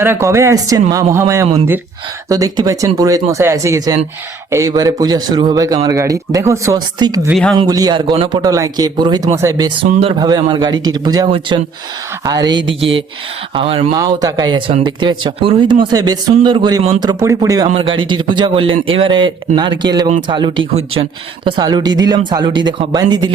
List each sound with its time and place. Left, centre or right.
0.0 s a man's voice: centre
7.3 s speech: centre
7.5 s a man's voice: centre
12.6 s mantra: right
13.5 s a man's voice: right